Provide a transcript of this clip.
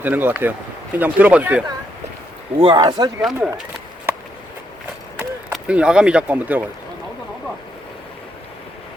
되는 것 같아요. 형님 한번 들어봐 주세요. 우와, 사이즈 괜찮네. 형님 아가미 잡고 한번 들어봐요. 나온다, 나온다.